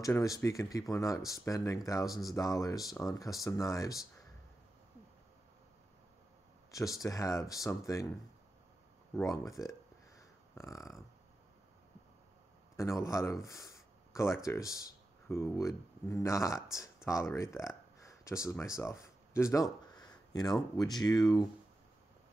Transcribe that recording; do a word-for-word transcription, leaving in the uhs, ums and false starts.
Generally speaking, people are not spending thousands of dollars on custom knives just to have something wrong with it. Uh, I know a lot of collectors who would not tolerate that, just as myself. Just don't. You know, would you